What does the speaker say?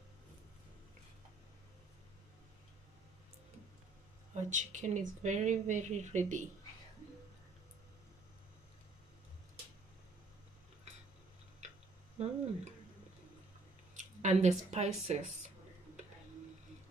Our chicken is very, very ready. And the spices.